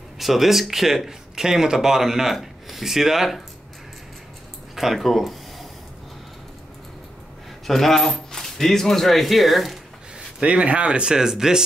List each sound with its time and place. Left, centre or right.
0.2 s speech: centre
4.7 s a sound: centre
7.6 s speech: centre
10.4 s speech: right